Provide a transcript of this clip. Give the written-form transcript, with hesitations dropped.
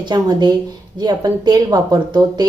त्याच्यामध्ये जे आपण तेल वापरतो ते.